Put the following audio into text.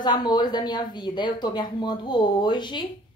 Os amores da minha vida, eu tô me arrumando hoje.